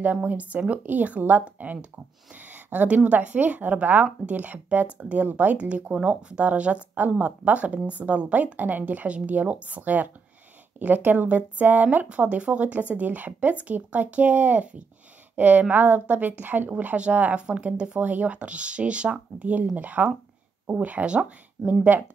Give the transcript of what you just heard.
المهم استعملوا اي خلاط عندكم. غادي نوضع فيه 4 ديال الحبات ديال البيض اللي يكونوا في درجه المطبخ. بالنسبة للبيض أنا عندي الحجم ديالو صغير، الا كان البيض تامر فضيفوا غير 3 ديال الحبات كيبقى كافي. مع بطبيعة الحال أول حاجة عفوا كنضيفوها هي واحد الرشيشه ديال الملحة أول حاجة. من بعد.